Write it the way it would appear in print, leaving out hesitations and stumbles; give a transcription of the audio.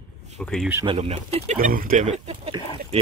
Okay, you smell them now. No, damn it.